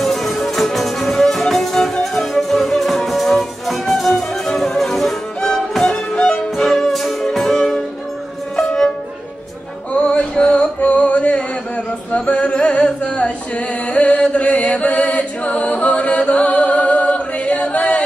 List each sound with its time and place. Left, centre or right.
0.0 s music: centre
10.0 s music: left